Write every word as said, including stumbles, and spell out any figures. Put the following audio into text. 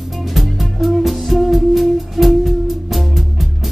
I'm sitting here.